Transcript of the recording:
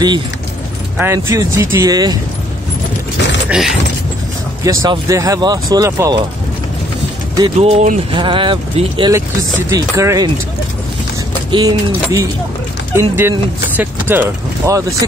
And few GTA guest house, they have a solar power. They don't have the electricity current in the Indian sector or the.